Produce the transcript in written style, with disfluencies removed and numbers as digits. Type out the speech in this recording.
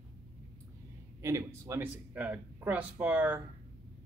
Anyways, let me see. Crossbar.